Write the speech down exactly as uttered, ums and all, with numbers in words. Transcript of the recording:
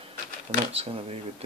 And that's going to be with